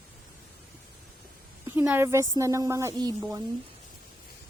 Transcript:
Hinarvest na ng mga ibon.